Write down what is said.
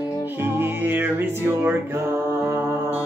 Here is your God.